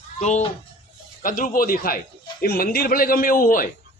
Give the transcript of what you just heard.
તો કદરૂપો દેખાય. એ મંદિર ભલે ગમે એવું હોય.